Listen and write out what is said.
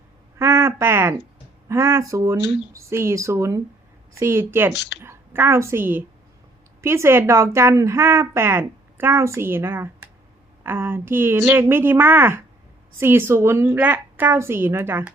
58 50 40 47 94 พิเศษดอกจัน 58 94 นะคะ ที่เลขมิถิมา 40 และ 94 เนาะจ๊ะ